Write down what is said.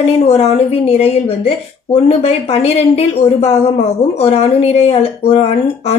ஒரு அணுவின் நிறையில் வந்து 1/12 ஒரு பாகமாகும். ஒரு அணு